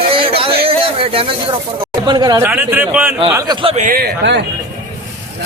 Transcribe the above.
53. माल कसला बे? काय?